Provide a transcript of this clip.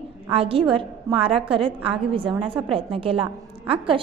आगीवर मारा करत आग विझवण्याचा प्रयत्न केला. आग कशी